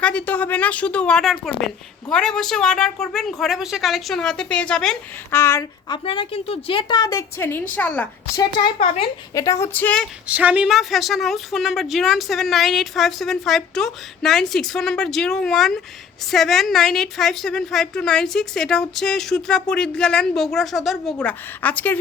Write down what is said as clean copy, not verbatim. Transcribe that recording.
দিতে হবে না, শুধু অর্ডার করবেন, ঘরে বসে অর্ডার করবেন, ঘরে বসে কালেকশন হাতে পেয়ে যাবেন। আর আপনারা কিন্তু যেটা দেখছেন ইনশাল্লাহ সেটাই পাবেন। এটা হচ্ছে Shamima fashion house, phone number 01798575296, phone number 01798575296। এটা হচ্ছে সূত্রাপুর ঈদগাহ ল্যান্ড, বগুড়া সদর, বগুড়া। আজকের।